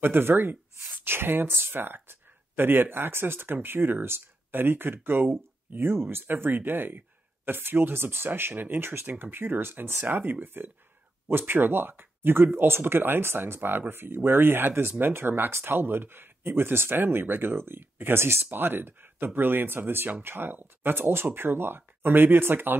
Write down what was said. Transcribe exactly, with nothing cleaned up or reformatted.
But the very chance fact that he had access to computers that he could go use every day that fueled his obsession and interest in computers and savvy with it was pure luck. You could also look at Einstein's biography, where he had this mentor, Max Talmud, eat with his family regularly because he spotted the brilliance of this young child. That's also pure luck. Or maybe it's like